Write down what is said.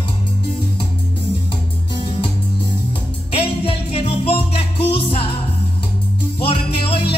Angel, que no ponga excusa, porque hoy le